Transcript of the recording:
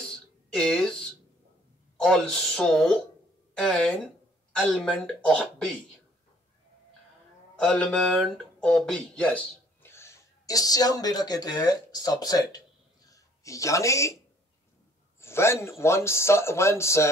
Is also an element of B, element of B, yes. इससे हम बेटा कहते हैं सबसेट, यानी when one set.